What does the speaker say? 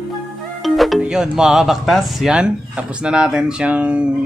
Ayun mga kabaktas, yan. Tapos na natin siyang